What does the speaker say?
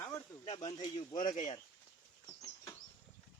આવડતું. એટલે બંધ થઈ ગયું, બોરે કે યાર.